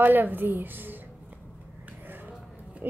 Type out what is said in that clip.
All of these.